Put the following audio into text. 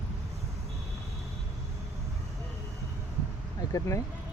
ऐकत नाही.